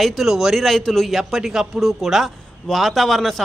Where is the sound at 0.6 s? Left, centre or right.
Centre.